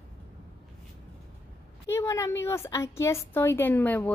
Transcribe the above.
Y bueno amigos, aquí estoy de nuevo.